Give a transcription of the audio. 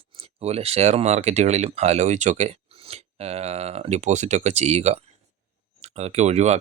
അതുപോലെ ഷെയർ മാർക്കറ്റുകളിലും ആലോചിച്ചൊക്കെ ഡിപ്പോസിറ്റൊക്കെ ചെയ്യുക. അതൊക്കെ ഒഴിവാക്കുക.